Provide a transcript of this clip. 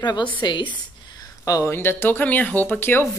Pra vocês. Ó, ainda tô com a minha roupa que eu